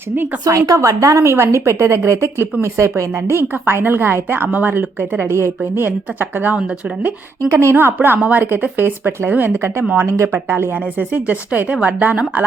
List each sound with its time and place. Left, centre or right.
0.4 s a woman's voice: right
7.4 s a woman's voice: right